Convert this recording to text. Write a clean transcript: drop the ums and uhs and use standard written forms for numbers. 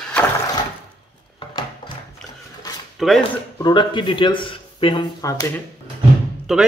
तो guys product की details पे हम आते हैं। तो गाइज